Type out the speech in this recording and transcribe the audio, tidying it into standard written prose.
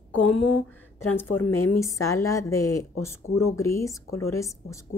Cómo transformé mi sala de oscuro gris, colores oscuros.